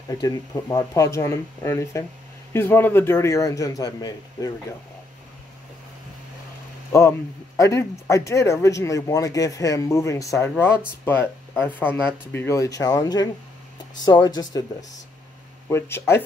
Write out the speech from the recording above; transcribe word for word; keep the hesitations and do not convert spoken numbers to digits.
I didn't put Mod Podge on him or anything. He's one of the dirtier engines I've made. There we go. Um, I did I did originally want to give him moving side rods, but I found that to be really challenging, so I just did this, which I